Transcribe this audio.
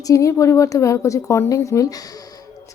চিনির পরিবর্তে ব্যবহার করছি কনডেন্স মিল্ক।